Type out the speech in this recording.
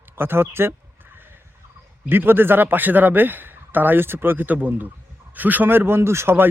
কথা হচ্ছে, বিপদে যারা পাশে দাঁড়াবে তারাই হচ্ছে প্রকৃত বন্ধু। সুসময়ের বন্ধু সবাই।